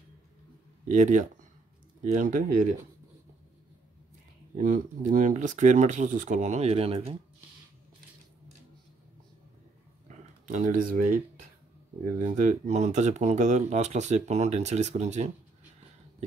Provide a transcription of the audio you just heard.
Area, ఏ అంటే area. దీన్ని ఏంటంటే స్క్వేర్ మీటర్స్లో చూసుకోవాలి మనం ఏరియా అనేది. And it is weight. ఇది మనం అంతా చెప్పుకున్నాం కదా, లాస్ట్ క్లాస్ చెప్పుకున్నాం డెన్సిటీస్ గురించి.